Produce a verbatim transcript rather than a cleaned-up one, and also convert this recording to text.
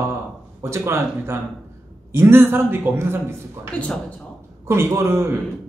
어쨌거나 일단 있는 사람도 있고 없는 사람도 있을 거 아니에요. 그렇죠, 그렇죠. 그럼 이거를